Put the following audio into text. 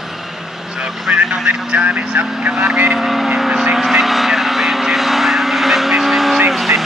So coming round this time, it's Adam Kabagi in the 16 car, being chased by Andrew Davis in 60.